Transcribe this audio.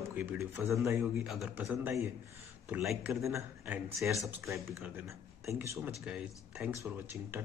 आपको ये वीडियो पसंद आई होगी। अगर पसंद आई है तो लाइक कर देना and share subscribe भी कर देना। Thank you so much guys, thanks for watching.